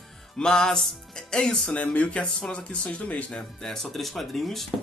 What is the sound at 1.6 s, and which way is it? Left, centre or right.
Speech, left.